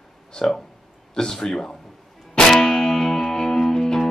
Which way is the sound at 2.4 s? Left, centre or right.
Centre.